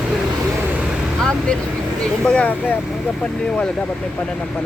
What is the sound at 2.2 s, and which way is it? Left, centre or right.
Speech, left.